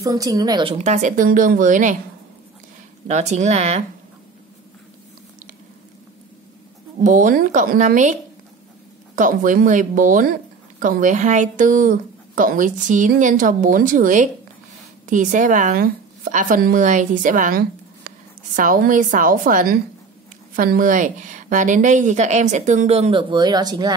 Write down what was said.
Phương trình lúc này của chúng ta sẽ tương đương với này, đó chính là 4 cộng 5x cộng với 14 cộng với 24 cộng với 9 nhân cho 4 trừ x thì sẽ bằng phần 10 thì sẽ bằng 66 phần 10. Và đến đây thì các em sẽ tương đương được với đó chính là.